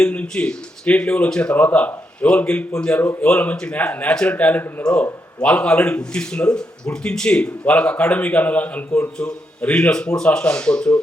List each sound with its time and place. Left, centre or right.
0.0 s speech: left
4.1 s a man's voice: centre
4.4 s a man's voice: left